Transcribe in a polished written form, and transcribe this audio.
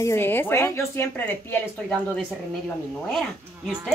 De ese, pues yo siempre de pie le estoy dando de ese remedio a mi nuera. Y usted.